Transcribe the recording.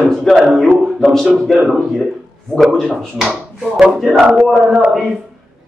Mu kiganiro ndamushyire mu kiganiro, ndamubwire vuga ko je nafashe umwana bafite nta ngorane, nta beef.